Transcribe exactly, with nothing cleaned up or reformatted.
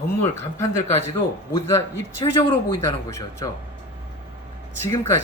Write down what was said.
건물 간판들까지도 모두 다 입체적으로 보인다는 것이었죠. 지금까지.